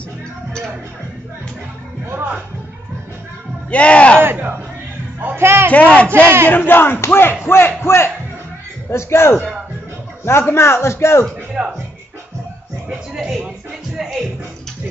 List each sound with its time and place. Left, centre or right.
2.0 s speech: right
3.7 s speech: left
4.2 s speech: right
5.7 s speech: left
6.5 s a man's voice: left
11.6 s speech: centre
13.1 s speech: centre